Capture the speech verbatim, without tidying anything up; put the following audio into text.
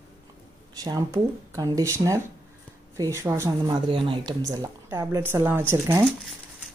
Shampoo, conditioner, face wash அந்த மாதிரியான items எல்லாம், டேப்லெட்ஸ் எல்லாம் வச்சுருக்கேன்.